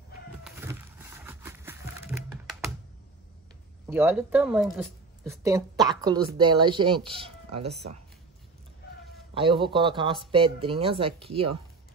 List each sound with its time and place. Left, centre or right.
0.4 s a sound: centre
3.8 s speech: centre
9.3 s speech: centre